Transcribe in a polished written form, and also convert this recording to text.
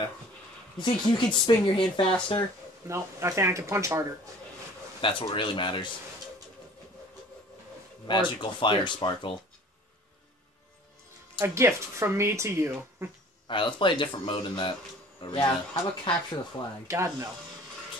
You think you could spin your hand faster? No, I think I can punch harder. That's what really matters. Magical fire sparkle. A gift from me to you. Alright, let's play a different mode in that arena. Yeah, how about capture the flag? God, no.